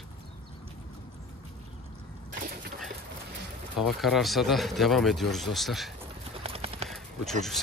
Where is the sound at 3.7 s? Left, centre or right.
Centre.